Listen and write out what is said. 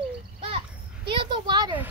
But feel the water.